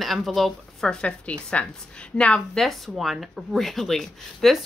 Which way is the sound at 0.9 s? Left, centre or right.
Centre.